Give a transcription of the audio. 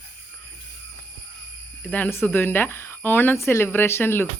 ഇതാണ് സുധുവിന്റെ Onam celebration look.